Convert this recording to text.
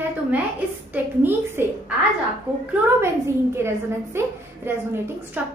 तो मैं इस टेक्निक से आज आपको क्लोरोबेंजीन के रेजोनेंस से रेजोनेटिंग स्ट्रक्चर।